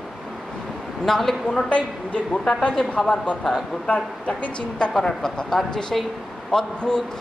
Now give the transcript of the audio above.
না হলে কোনোটাই যে গোটাটা যে ভাবার কথা, গোটাটাকে চিন্তা করার কথা, তার যে সেই অদ্ভুত।